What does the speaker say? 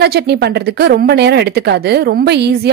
சட்னி பண்றதுக்கு ரொம்ப நேரம் எடுத்துக்காது, ரொம்ப ஈஸியா.